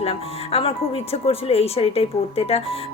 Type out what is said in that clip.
আমার খুব ইচ্ছে করছিল এই শাড়িটাই পরতে। এটা।